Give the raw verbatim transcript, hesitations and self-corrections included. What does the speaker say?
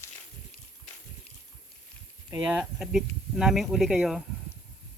Kaya update namin uli kayo.